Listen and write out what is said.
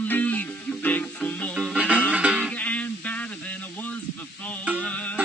Leave, you beg for more. And I'm bigger and badder than I was before.